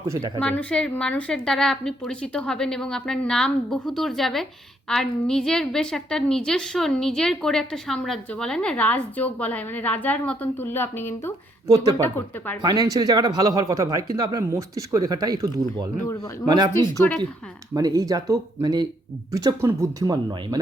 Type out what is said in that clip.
কিছু দেখা যায়। মানুষের দ্বারা আপনি পরিচিত হবেন এবং আপনার নাম বহুদূর যাবে। আর নিজের বেশ একটা নিজস্ব নিজের করে একটা সাম্রাজ্য বলে না, রাজযোগ বলা হয়, মানে রাজার মতন তুল্য আপনি কিন্তু করতে পারবেন। করতে পারবেন। ফাইন্যান্সিয়াল জায়গাটা ভালো হওয়ার কথা ভাই, কিন্তু আপনার মস্তিষ্ক রেখাটা একটু দুর্বল, দুর্বল। মানে আপনি মস্তিষ্ক রেখা, হ্যাঁ। মানে এই জাতক মানে বিচক্ষণ বুদ্ধিমান নয়, মানে।